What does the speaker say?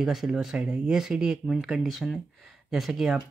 का silver side है। ये सीडी एक मिंट कंडीशन है, जैसे कि आप।